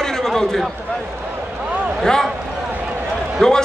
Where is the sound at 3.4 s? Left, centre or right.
Centre.